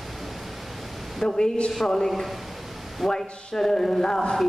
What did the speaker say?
The waves frolic, white shudder and laugh.